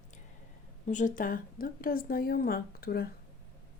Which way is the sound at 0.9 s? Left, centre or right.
Left.